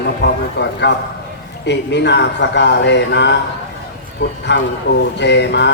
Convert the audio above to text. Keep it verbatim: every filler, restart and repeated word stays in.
มาพร้อมกันก่อนครับ อิมินา สักกาเรนะ พุทธังปูเชมะ